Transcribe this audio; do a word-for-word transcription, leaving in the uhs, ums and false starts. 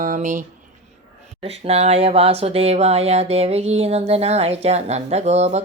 കൃഷ്ണായ വാസുദേവായ ദേവകീനന്ദനായ ച നന്ദഗോപ.